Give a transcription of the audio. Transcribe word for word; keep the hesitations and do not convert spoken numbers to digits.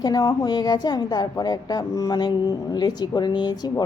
নেওয়া হয়ে গেছে। আমি তারপরে একটা মানে লেচি করে নিয়েছি। বড়।